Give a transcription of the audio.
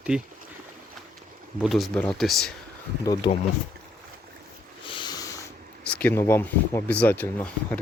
І буду збиратись додому. Скину вам обов'язково.